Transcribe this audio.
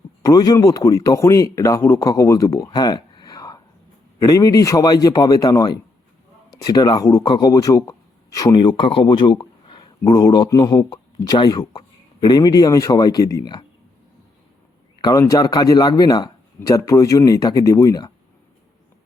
প্রয়োজন বোধ করি তখনই রাহু রক্ষা কবচ দেবো। হ্যাঁ, রেমেডি সবাই যে পাবে তা নয়, সেটা রাহু রক্ষা কবচ হোক, শনি রক্ষা কবচ হোক, গ্রহরত্ন হোক, যাই হোক, রেমেডি আমি সবাইকে দিই না। কারণ যার কাজে লাগবে না, যার প্রয়োজন নেই, তাকে দেবই না।